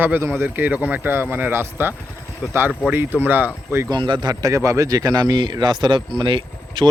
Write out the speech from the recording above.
হবে তোমাদেরকে এরকম একটা মানে রাস্তা, তো তারপরেই তোমরা ওই গঙ্গার ধারটাকে পাবে, যেখানে আমি রাস্তাটা মানে।